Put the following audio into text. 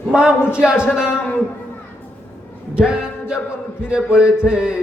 মা হুঁশে আসে না, জ্ঞান যখন ফিরে পড়েছে।